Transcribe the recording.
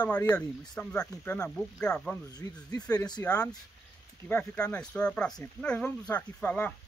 Maria Lima. Estamos aqui em Pernambuco gravando os vídeos diferenciados que vai ficar na história para sempre. Nós vamos aqui falar.